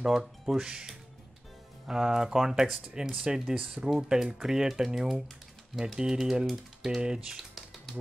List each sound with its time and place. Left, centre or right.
0.0 s speech: centre
7.0 s speech: right
7.3 s typing: centre